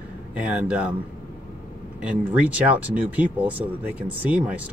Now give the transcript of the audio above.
And reach out to new people so that they can see my story.